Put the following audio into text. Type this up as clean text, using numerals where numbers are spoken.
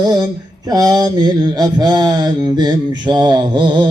Kamil efendim şahım.